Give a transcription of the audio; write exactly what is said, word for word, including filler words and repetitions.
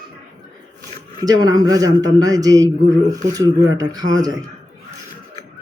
যেমন আমরা জানতাম না যে এই গুঁড়ো কচুর গুঁড়াটা খাওয়া যায়।